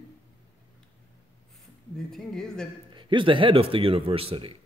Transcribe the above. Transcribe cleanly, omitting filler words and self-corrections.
The thing is that he's the head of the university.